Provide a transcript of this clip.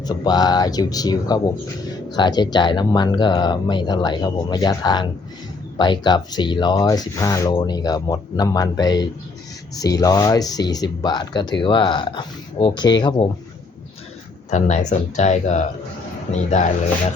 สบายชิวๆครับผม ค่าใช้จ่ายน้ำมันก็ไม่เท่าไหร่ครับผมระยะทาง ไปกลับ 415 โลนี่ก็หมดน้ำมันไป 440 บาทก็ถือว่าโอเคครับผม ท่านไหนสนใจก็ นี่ได้เลยนะ